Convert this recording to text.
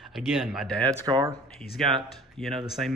Again, my dad's car, he's got, you know, the same